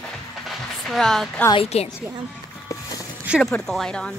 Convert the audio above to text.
Frog. Oh, you can't see him. Should have put the light on.